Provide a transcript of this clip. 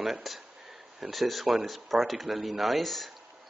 On it, and this one is particularly nice.